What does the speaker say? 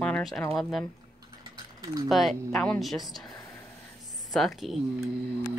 Liners, and I love them. But that one's just sucky.